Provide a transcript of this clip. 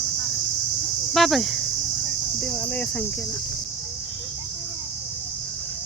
Bye-bye. ದೇವಾಲಯ ಸಂಕೀರ್ಣ.